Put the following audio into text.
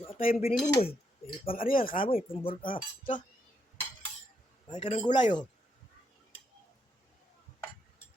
Ito yung binili mo eh. Eh, pang ano yan, kamo eh. Pang ito. Kain ka ng gulay oh.